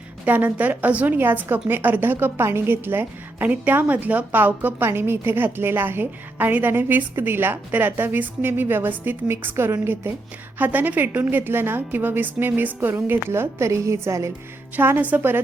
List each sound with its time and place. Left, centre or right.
0.3 s a woman's voice: right
10.6 s a woman's voice: right
14.8 s a woman's voice: right